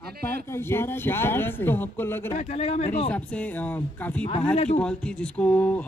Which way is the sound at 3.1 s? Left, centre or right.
Centre.